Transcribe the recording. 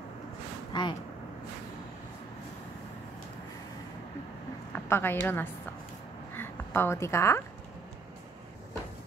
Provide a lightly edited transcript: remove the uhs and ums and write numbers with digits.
달. 아빠가 일어났어. 아빠 어디가?